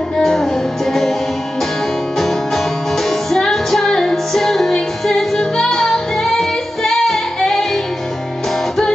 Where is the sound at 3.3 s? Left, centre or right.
Centre.